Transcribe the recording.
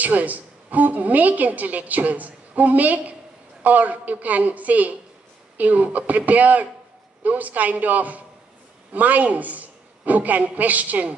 Who make intellectuals, who make, or you can say, you prepare those kind of minds who can question.